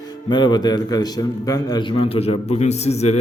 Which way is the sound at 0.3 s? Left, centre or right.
Centre.